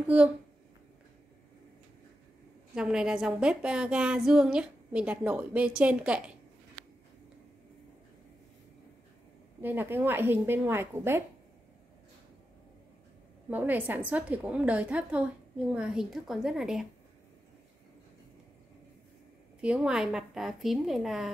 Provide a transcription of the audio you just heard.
Gương. Dòng này là dòng bếp ga dương nhé. Mình đặt nổi bên trên kệ. Đây là cái ngoại hình bên ngoài của bếp. Mẫu này sản xuất thì cũng đời thấp thôi, nhưng mà hình thức còn rất là đẹp. Phía ngoài mặt phím này là.